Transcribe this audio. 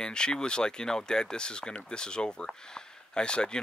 And she was like, you know, Dad, this is over. I said, you